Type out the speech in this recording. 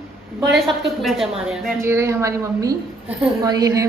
बड़े सबके पूछते हैं हमारे यहाँ। ये रही हमारी मम्मी और ये है।